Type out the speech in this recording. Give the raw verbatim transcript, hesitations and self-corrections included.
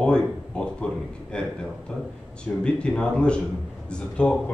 Ovaj otpornik R delta će vam biti nadležan za to.